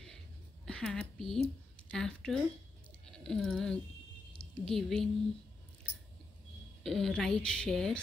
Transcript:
Happy after giving right shares.